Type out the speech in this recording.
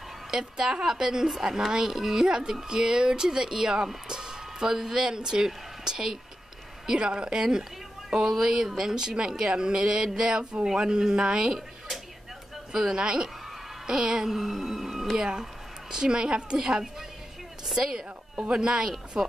If that happens at night, you have to go to the ER for them to take your daughter in early. Then she might get admitted there for one night, for the night, and yeah, she might have to stay there overnight for.